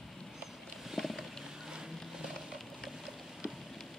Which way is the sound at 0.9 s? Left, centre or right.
Centre.